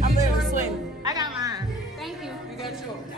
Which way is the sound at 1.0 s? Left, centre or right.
Centre.